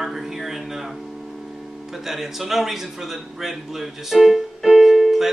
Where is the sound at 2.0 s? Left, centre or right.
Centre.